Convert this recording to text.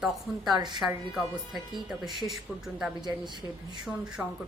তখন তার শারীরিক অবস্থা কি, তবে শেষ পর্যন্ত আমি জানি সে ভীষণ সংকট।